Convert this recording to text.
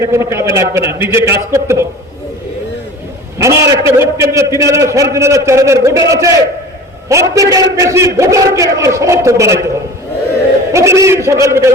কোনো কামে লাগবে না, নিজে কাজ করতে হবে। আমার একটা ভোট কেন্দ্রে 3000, 3500, 4000 ভোটার আছে, অর্ধেকের বেশি ভোটারকে আমার সমর্থক বানাইতে হবে। প্রতিদিন সকাল বিকাল।